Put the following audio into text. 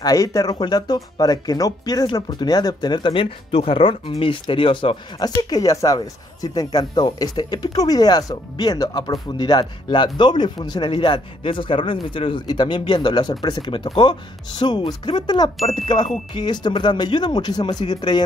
Ahí te arrojo el dato para que no pierdas la oportunidad de obtener también tu jarrón misterioso. Así que ya sabes, si te encantó este épico videazo viendo a profundidad la doble funcionalidad de esos jarrones misteriosos y también viendo la sorpresa que me tocó, suscríbete en la parte de abajo, que esto en verdad me ayuda muchísimo a seguir trayendo.